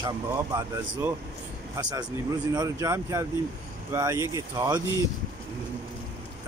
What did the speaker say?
شنبه ها بعد از ظهر پس از نیمروز اینا رو جمع کردیم و یک اتحادی.